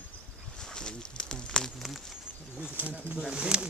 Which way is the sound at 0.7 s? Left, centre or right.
Centre.